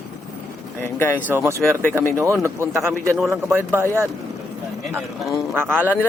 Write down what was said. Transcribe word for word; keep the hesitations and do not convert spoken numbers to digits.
Ayan guys, so maswerte kami noon. Nagpunta kami dyan, walang kabayad-bayad. Ngayon, meron na. Ang akala nila.